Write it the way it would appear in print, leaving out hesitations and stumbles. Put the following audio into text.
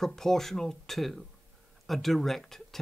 Proportional to, a direct